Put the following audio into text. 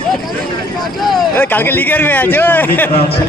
কালকে লিগের ম্যাচ।